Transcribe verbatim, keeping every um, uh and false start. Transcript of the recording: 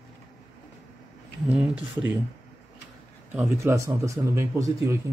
Muito frio. Então a ventilação está sendo bem positiva aqui.